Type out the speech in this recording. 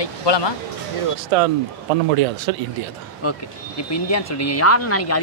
போலாமா? பாகிஸ்தான் பண்ண முடியாது சார், இந்தியா தான். ஓகே, இப்போ இந்தியான்னு சொல்றீங்க. யாரும் நாளைக்கு?